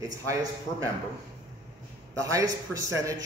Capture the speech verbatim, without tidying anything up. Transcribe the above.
It's highest per member, the highest percentage.